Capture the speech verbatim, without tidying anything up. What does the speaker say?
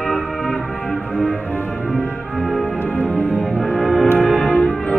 (no speech)